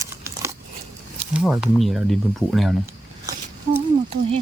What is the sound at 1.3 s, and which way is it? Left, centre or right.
Speech, centre.